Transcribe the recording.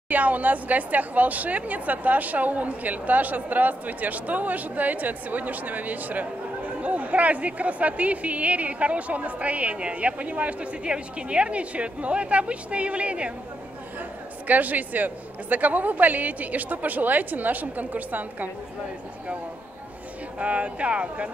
У нас в гостях волшебница Таша Ункель. Таша, здравствуйте. Что вы ожидаете от сегодняшнего вечера? Ну, праздник красоты, феерии, хорошего настроения. Я понимаю, что все девочки нервничают, но это обычное явление. Скажите, за кого вы болеете и что пожелаете нашим конкурсанткам? Не знаю, за кого. Так,